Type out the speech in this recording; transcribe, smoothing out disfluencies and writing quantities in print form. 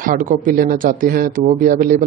Hard copy लेना चाहते हैं तो वो भी अवेलेबल।